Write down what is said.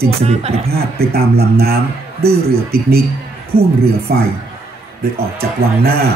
จึงเสด็จประพาสไปตามลำน้ำด้วยเรือปิกนิกพ่วงเรือไฟ โดยออกจากวังหน้า